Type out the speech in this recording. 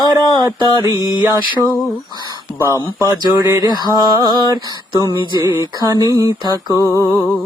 তাড়াতাড়ি আসো, বাম পাঁজরের হাড় তুমি যেখানেই থাকো।